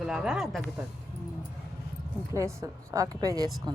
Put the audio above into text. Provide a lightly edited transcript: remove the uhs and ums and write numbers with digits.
లాగా తగ్గుతుంది. Place occupy చేసుకుంది.